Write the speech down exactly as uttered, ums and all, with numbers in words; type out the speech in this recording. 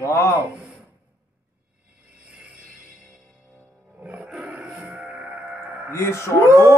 वाह, ये शॉट।